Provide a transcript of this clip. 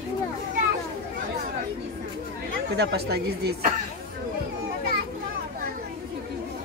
Куда пошла? Иди здесь.